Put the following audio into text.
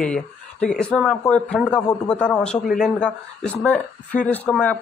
है ये, ठीक है। इसमें मैं आपको एक फ्रंट का फोटो बता रहा हूँ अशोक लीलैंड का। इसमें फिर इसको मैं।